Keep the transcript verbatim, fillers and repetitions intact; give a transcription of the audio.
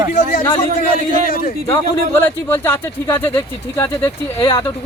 না, লিখিত দিয়েছে। যখনই বলেছি বলছে আচ্ছা ঠিক আছে দেখছি, ঠিক আছে দেখছি, এই এতটুকু।